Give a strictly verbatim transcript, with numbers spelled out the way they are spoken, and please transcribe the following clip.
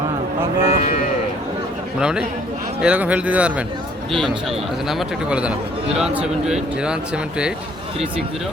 মোটামুটি এরকম হেল্প দিতে পারবেন? জি, ইনশাল্লাহ। আচ্ছা, নাম্বারটা একটু বলে দেন আপনার। Zero one seven two eight. Zero one seven two eight. Three six zero.